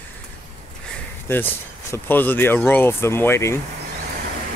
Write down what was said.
There's supposedly a row of them waiting.